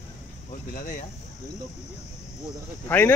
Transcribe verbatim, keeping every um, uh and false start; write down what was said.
और पिला दे यार। फाइनल।